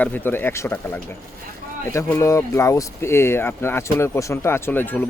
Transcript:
ভিতরে 100 টাকা লাগবে। এটা হলো ব্লাউজ, আপনার আঁচলের পোষণটা, আঁচলের ঝুল।